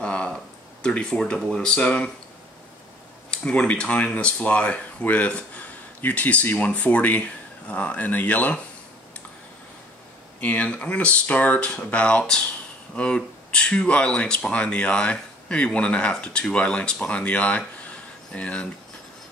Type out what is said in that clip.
34007. I'm going to be tying this fly with UTC 140 in a yellow. And I'm going to start about 2 eye lengths behind the eye, maybe 1.5 to 2 eye lengths behind the eye, and